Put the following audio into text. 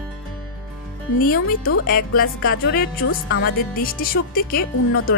নিয়মিত এক গ্লাস গাজরের জুস আমাদের দৃষ্টিশক্তিকে উন্নত।